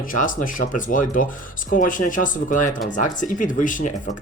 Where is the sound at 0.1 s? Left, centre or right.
Left.